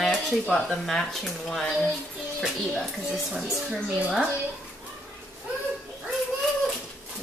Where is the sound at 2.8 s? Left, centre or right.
Centre.